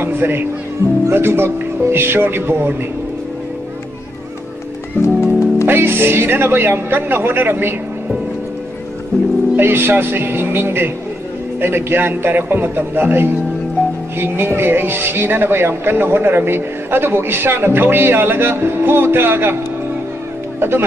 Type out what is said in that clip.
ꯐꯪꯖꯔꯦ। ꯃꯗꯨꯃꯛ ꯏꯁꯣꯔꯒꯤ ꯕꯣꯔꯅꯤ। ꯑꯩ ꯁꯤꯅꯅꯕ ꯌꯥꯝ ꯀꯟꯅ ꯍꯣꯠꯅꯔꯝꯃꯤ। ꯑꯩ ꯏꯁꯥꯁꯦ ꯍꯤꯡꯅꯤꯡꯗꯦ। ꯑꯩꯅ ꯒ꯭ꯌꯥꯟ ꯇꯥꯔꯛꯄ ꯃꯇꯝꯗ ꯑꯩ ꯍꯤꯡꯅꯤꯡꯗꯦ, ꯑꯩ ꯁꯤꯅꯅꯕ ꯌꯥꯝ ꯀꯟꯅ ꯍꯣꯠꯅꯔꯝꯃꯤ। ꯑꯗꯨꯕꯨ ꯏꯁꯥꯅ ꯊꯧꯔꯤ ꯌꯥꯜꯂꯒ ꯍꯨ ꯊꯛꯑꯒ ꯑꯗꯨꯝ।